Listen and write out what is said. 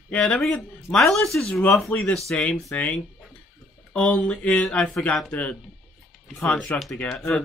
Yeah, then we get my list is roughly the same thing. Only I forgot the construct again.